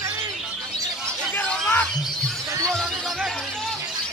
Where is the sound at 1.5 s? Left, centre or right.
Centre.